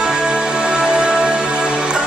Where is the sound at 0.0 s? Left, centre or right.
Right.